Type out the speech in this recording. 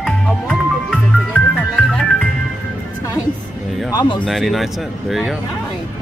Oh, more than 50 cents. They gave us our money back. Times There you go. Almost 99 cents. There you go. 99.